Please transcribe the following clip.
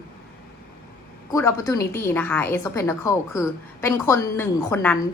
Good opportunity นะคะ Ace of Pentacles คือเป็นคนหนึ่งคนนั้น